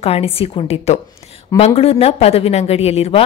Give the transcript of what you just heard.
ಕಾಣಿಸಿಕೊಂಡಿತ್ತು. ಮಂಗಳೂರಿನ ಪದವಿನಂಗಡಿಯಲ್ಲಿರುವ.